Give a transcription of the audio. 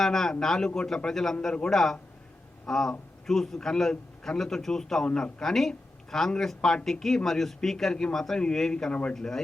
4 కోట్ల ప్రజలందరూ కూడా చూస్తూ కళ్ళతో చూస్తూ ఉన్నారు. కానీ కాంగ్రెస్ పార్టీకి మరియు స్పీకర్కి మాత్రం ఇవేవి కనబడట్లేదు.